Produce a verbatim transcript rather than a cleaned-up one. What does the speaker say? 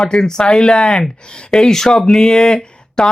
Martin's island, এইসব নিয়ে।